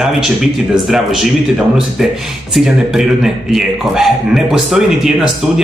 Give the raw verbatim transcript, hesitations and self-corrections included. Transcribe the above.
Će biti da zdravo živite, da unosite ciljane prirodne lijekove. Ne postoji niti jedna studija.